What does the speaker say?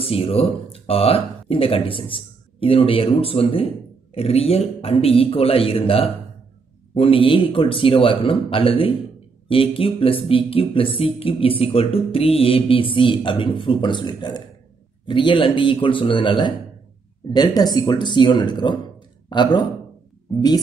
0 R இந்த conditions. இதனுடைய roots வந்து ரியல் அண்டு ஈக்குவலாக இருந்தால் ஒன்று ஏ ஈக்குவல் 0வாக இருக்கணும், அல்லது a cube plus b cube plus c cube is equal to 3abc அப்படின்னு ப்ரூவ் பண்ண சொல்லியிருக்காங்க. Real and equal சொன்னதுனால delta equal to 0ன்னு எடுக்கிறோம். அப்புறம் பி.